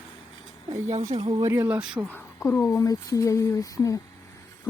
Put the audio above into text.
Я вже говорила, що корову ми цієї весни.